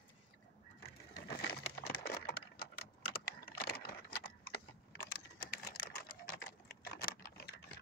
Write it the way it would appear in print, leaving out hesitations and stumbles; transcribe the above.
(no speech)